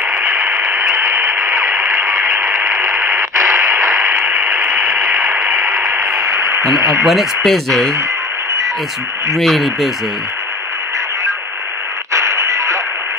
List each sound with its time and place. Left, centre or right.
0.9 s radio: right
4.4 s mechanisms: right
6.2 s radio: right
6.8 s speech: right
7.1 s speech: centre
9.4 s speech: centre
12.1 s music: right